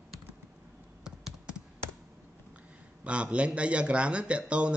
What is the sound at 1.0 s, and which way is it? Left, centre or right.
Computer keyboard, centre.